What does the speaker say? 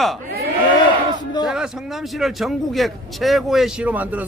네, 그렇습니다. 제가 성남시를 전국의 최고의 시로 만들어서.